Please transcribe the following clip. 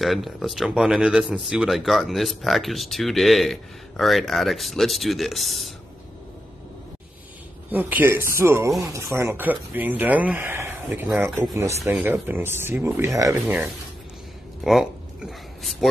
Let's jump on into this and see what I got in this package today. Alright, addicts, let's do this. Okay, so the final cut being done, we can now open this thing up and see what we have in here. Well, spoiler.